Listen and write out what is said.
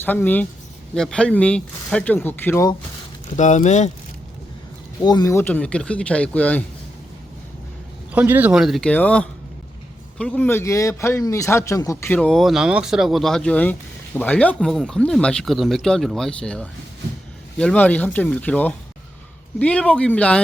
3미, 네, 8미 8.9kg, 그 다음에 5미 5.6kg 크기 차이 있고요. 손질해서 보내드릴게요. 붉은 메기에 8미 4.9kg, 남악스라고도 하죠. 말려갖고 먹으면 겁나 맛있거든. 맥주 안주로 맛있어요. 10마리 3.1kg. 밀복입니다.